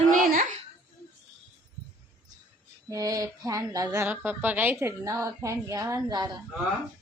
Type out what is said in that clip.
मी ना हे फॅनला जरा पप्पा काहीतरी नवा फॅन घ्यावा ना जरा. हा.